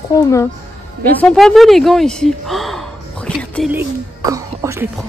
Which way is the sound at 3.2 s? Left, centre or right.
Centre.